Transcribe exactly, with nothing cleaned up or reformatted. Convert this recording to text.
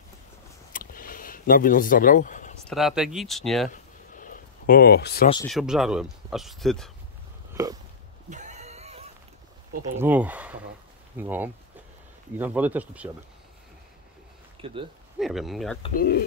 Na wynos zabrał. Strategicznie. O, strasznie się obżarłem. Aż wstyd. Uff. No. I nad wodę też tu przyjadę. Kiedy? Nie wiem, jak.